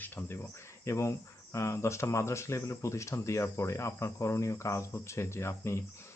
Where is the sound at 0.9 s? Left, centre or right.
Left.